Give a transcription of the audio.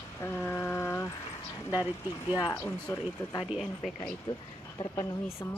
Dari tiga unsur itu tadi, NPK itu terpenuhi semua.